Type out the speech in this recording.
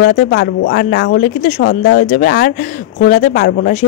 ঘোরাতে পারবো, আর না হলে কিন্তু সন্ধ্যা হয়ে যাবে, আর ঘোরাতে পারবো না।